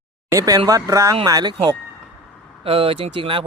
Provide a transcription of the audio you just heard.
นี่เป็นวัดร้างหมายเลข6จริง ๆ แล้ว